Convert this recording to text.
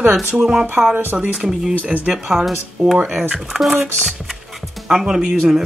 They're 2-in-1 powder, so these can be used as dip powders or as acrylics. I'm going to be using them